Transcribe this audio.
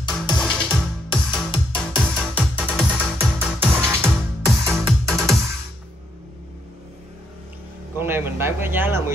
Con này mình bán với giá là